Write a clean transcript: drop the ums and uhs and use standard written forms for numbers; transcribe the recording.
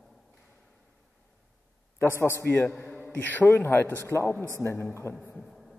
Das, was wir die Schönheit des Glaubens nennen könnten.